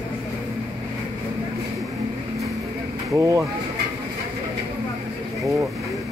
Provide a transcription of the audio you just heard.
Boa. Boa.